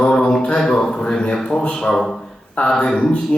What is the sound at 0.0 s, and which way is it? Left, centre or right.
Mantra, left.